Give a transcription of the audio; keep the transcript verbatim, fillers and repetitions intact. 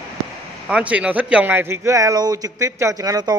Anh chị nào thích dòng này thì cứ alo trực tiếp cho Trường Anh ô tô.